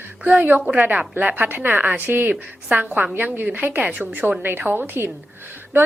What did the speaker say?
เพื่อยกระดับและพัฒนาอาชีพ สร้างความยั่งยืนให้แก่ชุมชนในท้องถิ่น โดย